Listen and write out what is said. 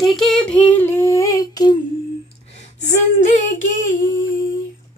भी लेकिन जिंदगी।